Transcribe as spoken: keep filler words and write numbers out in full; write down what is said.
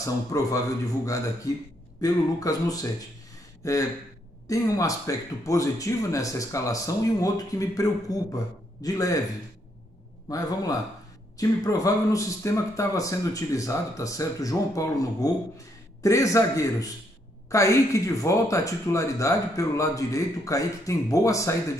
Provável divulgada aqui pelo Lucas Musetti. É, tem um aspecto positivo nessa escalação e um outro que me preocupa, de leve. Mas vamos lá. Time provável no sistema que estava sendo utilizado, tá certo? João Paulo no gol, três zagueiros. Kaique de volta à titularidade pelo lado direito. Kaique tem boa saída de